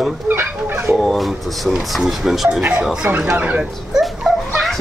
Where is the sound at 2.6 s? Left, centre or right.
Right.